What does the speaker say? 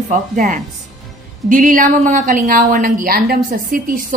Folk Dance. Dili lamang mga kalingawan ng giandam sa City.